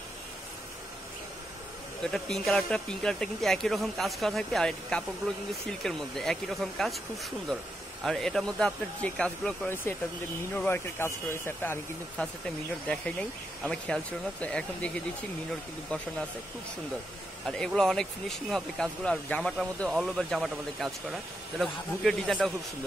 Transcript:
তো এটা পিঙ্ক কালারটা কিন্তু একই রকম কাজ করা থাকবে। আর কাপড়গুলো কিন্তু সিল্কের মধ্যে একই রকম কাজ, খুব সুন্দর। আর এটার মধ্যে আপনার যে কাজগুলো করা হয়েছে, এটা কিন্তু মিনর ওয়ার্কের কাজ করা হয়েছে একটা। আমি কিন্তু ফার্স্ট একটা মিনর দেখাই নাই, আমার খেয়াল ছিল না, তো এখন দেখিয়ে দিচ্ছি। মিনর কিন্তু বসানো আছে, খুব সুন্দর। আর এগুলো অনেক ফিনিশিং হবে কাজগুলো। আর জামাটার মধ্যে অল ওভার জামাটার মধ্যে কাজ করা, তাহলে বুকের ডিজাইনটাও খুব সুন্দর।